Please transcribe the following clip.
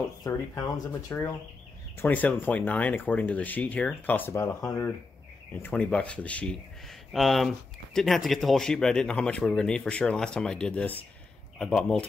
30 pounds of material, 27.9 according to the sheet here. Cost about 120 bucks for the sheet. Didn't have to get the whole sheet, but I didn't know how much we were gonna need for sure. Last time I did this, I bought multiple.